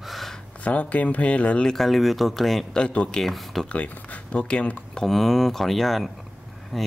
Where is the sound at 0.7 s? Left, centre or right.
Left.